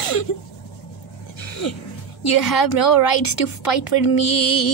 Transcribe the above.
You have no rights to fight with me.